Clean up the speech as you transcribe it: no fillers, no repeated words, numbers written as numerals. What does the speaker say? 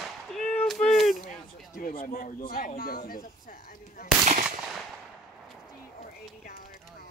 Damn, bird. Give it about an hour. You'll My mom is upset. I do not. $50 or $80.